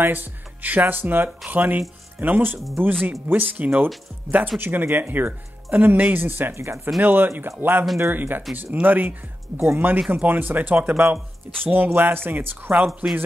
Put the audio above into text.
Nice chestnut, honey, and almost boozy whiskey note. That's what you're gonna get here. An amazing scent. You got vanilla, you got lavender, you got these nutty, gourmandy components that I talked about. It's long lasting, it's crowd pleasing.